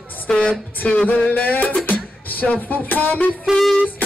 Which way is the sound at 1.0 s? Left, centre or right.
Left.